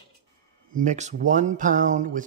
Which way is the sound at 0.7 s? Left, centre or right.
Right.